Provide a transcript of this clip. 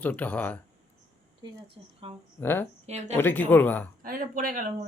তোরটা হয়। ঠিক আছে, খাও। হ্যাঁ। খেয়ে ওটা কি করবা? আরে, এটা পড়ে গেল।